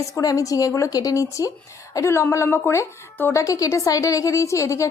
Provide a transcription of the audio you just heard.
করে আমি ঝিঙেগুলো কেটে নিচ্ছি একটু লম্বা লম্বা করে। তো ওটাকে কেটে সাইডে রেখে দিয়েছি। এদিকে।